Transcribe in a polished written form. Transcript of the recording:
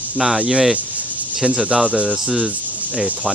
那因为牵扯到的是团。